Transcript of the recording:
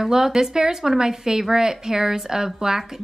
Look. This pair is one of my favorite pairs of black